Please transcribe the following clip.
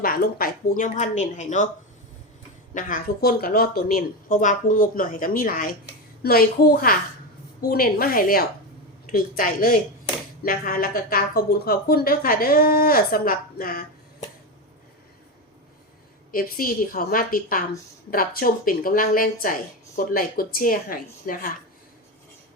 บาทลงไปปูยังพันเน้นให้เนาะ นะคะ ทุกคนก็รอตัวเน้นเพราะว่าผู้งบหน่อยก็มีหลายหน่อยคู่ค่ะ ปูเน้นมาให้แล้ว ถึกใจเลย นะคะ แล้วก็กล่าวขอบคุญขอบคุณเด้อค่ะเด้อสำหรับนะ FC ที่เขามาติดตามรับชมเป็นกำลังแรงใจ กดไลค์กดแชร์ให้นะคะ